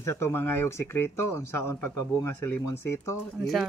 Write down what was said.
Sa to mga yung sekreto unsaon pagpabunga sa limonsito. Unsa?